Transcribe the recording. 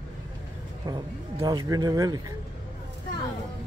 Pa dažbina je velika.